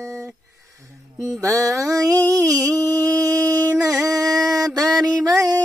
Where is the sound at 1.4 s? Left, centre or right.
Right.